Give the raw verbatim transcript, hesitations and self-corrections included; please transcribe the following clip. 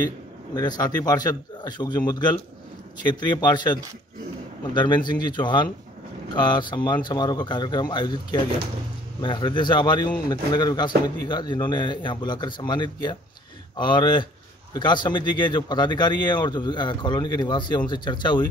मेरे साथी पार्षद अशोक जी मुदगल, क्षेत्रीय पार्षद धर्मेंद्र सिंह जी चौहान का सम्मान समारोह का कार्यक्रम आयोजित किया गया। मैं हृदय से आभारी हूँ मित्रनगर विकास समिति का, जिन्होंने यहाँ बुलाकर सम्मानित किया। और विकास समिति के जो पदाधिकारी हैं और जो कॉलोनी के निवासी हैं, उनसे चर्चा हुई।